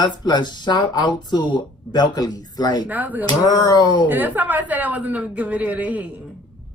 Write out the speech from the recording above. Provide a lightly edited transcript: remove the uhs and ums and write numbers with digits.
Plus, shout out to Belcalis. Like, that was a good girl. Video. And then somebody said that wasn't a good video, they hating.